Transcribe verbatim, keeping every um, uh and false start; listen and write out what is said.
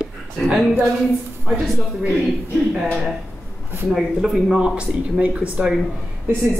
And um, I just love the really, uh, I don't know, the lovely marks that you can make with stone. This is